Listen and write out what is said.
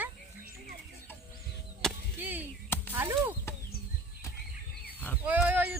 কি আলু? ওই ওই ওই।